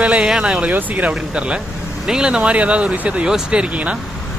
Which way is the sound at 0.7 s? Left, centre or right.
Right.